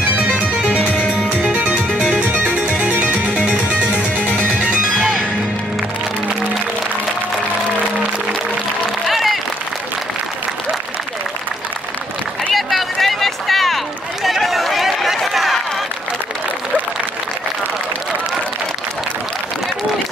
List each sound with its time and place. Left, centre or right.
0.1 s music: right
9.0 s applause: centre
12.5 s run: centre
15.3 s crowd: centre